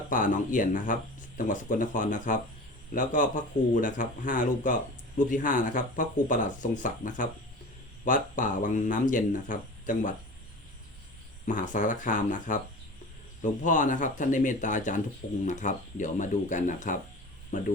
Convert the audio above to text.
ป่าหนองเอี่ยนนะครับ จังหวัดสกลนครนะครับ แล้วก็พระครูนะครับ5รูปก็รูปที่5นะครับ พระครูประหลัดทรงศักดิ์นะครับ วัดป่าวังน้ำเย็นนะครับ จังหวัด มหาสารคามนะครับ หลวงพ่อนะครับ ท่านได้เมตตาอาจารย์ทุกองค์นะครับ เดี๋ยวมาดูกันนะครับ มาดู